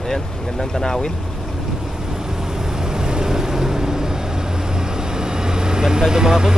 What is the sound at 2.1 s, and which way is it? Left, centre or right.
Vehicle, centre.